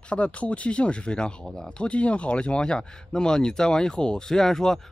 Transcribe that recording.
它的透气性是非常好的。透气性好的情况下，那么你栽完以后，虽然说。